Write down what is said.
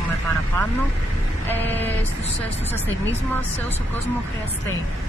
Παραπάνω στους ασθενείς μας, σε όσο κόσμο χρειαστεί.